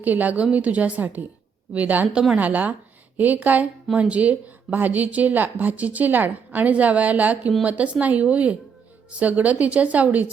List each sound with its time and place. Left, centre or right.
0.0 s a woman's voice: right